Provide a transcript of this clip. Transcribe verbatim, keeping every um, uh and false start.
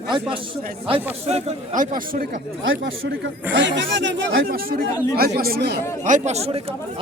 I পাঁচশো, I পাঁচশো টাকা, আই পাঁচশো টাকা, আই পাঁচশো টাকা, আই পাঁচশো, আই পাঁচশো টাকা, আই পাঁচশো টাকা, আই পাঁচশো টাকা।